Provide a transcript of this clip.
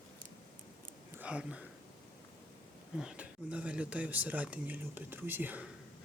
Як гарно. От. Вона виглядає всередині, любі друзі.